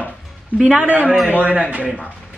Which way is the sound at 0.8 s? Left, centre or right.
Right.